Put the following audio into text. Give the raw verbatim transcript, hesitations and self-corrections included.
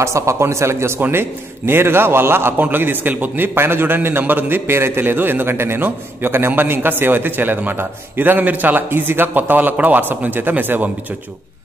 WhatsApp అకౌంట్ని select చేసుకోండి. నేరుగా వాళ్ళ అకౌంట్లోకి తీసుకెళ్ళిపోతుంది. పైన చూడండి నెంబర్ ఉంది, పేరు అయితే లేదు, ఎందుకంటే నేను ఈ యొక్క నెంబర్ని ఇంకా సేవ్ అయితే చేయలేదన్నమాట. ఈ విధంగా మీరు చాలా ఈజీగా కొత్త వాళ్ళకు కూడా వాట్సాప్ నుంచి అయితే మెసేజ్ పంపించవచ్చు.